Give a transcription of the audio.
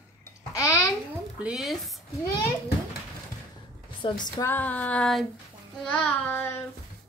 And please subscribe. Bye.